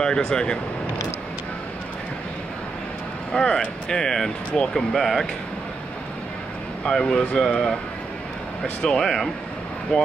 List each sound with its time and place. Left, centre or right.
0.0 s speech: centre
3.3 s speech: centre
6.8 s speech: centre
8.9 s speech: centre
9.9 s speech: centre